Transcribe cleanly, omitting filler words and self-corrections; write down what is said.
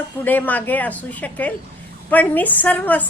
पुढे मागे असू शकेल, पण मी सर्व.